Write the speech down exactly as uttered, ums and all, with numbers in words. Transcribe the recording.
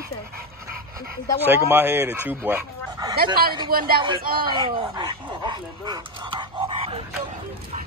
Is that Shaking my head at you, boy. That's probably the one that was uh.